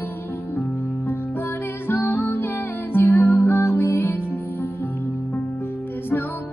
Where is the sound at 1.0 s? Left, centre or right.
Left.